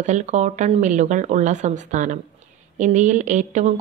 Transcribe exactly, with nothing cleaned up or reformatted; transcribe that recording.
Cotton മില്ലുകൾ ഉള്ള സംസ്ഥാനം. ഇന്ത്യയിൽ ഏറ്റവും.